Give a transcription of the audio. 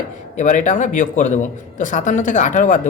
এবার এটা আমরা বিয়োগ করে দেবো। তো 57 থেকে 18 বাদ দেবো।